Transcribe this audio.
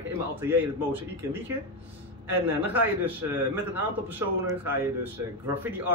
In mijn atelier in het Mozaïek in Wijchen. En dan ga je dus met een aantal personen ga je dus graffiti.